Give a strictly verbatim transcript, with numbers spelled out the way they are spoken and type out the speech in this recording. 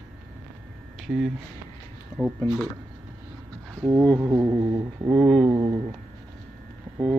Key, opened it. Ooh, ooh, ooh.